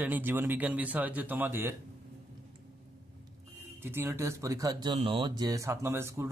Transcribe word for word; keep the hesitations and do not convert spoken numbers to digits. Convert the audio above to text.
শ্রেণী জীবন বিজ্ঞান বিষয় যে তোমাদের তৃতীয় টেস্ট পরীক্ষার জন্য যে সাত নম্বর স্কুল।